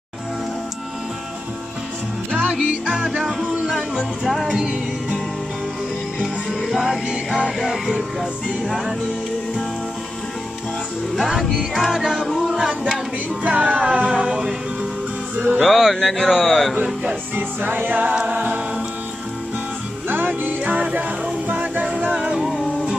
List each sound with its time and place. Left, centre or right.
2.5 s music: centre
6.8 s music: centre
7.9 s music: centre
11.1 s music: centre
11.5 s speech: centre
12.4 s music: centre
13.4 s music: right
15.5 s speech: centre
17.4 s music: right
18.1 s music: right
20.1 s music: right
20.6 s music: right
22.3 s music: centre